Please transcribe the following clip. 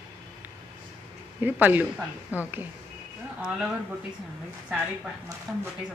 ఇది పళ్ళు. పళ్ళు. Okay. All over బుటీస్ అండి. శారీ మొత్తం బుటీస్.